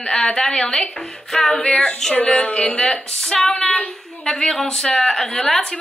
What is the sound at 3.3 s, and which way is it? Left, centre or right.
A woman's voice, centre.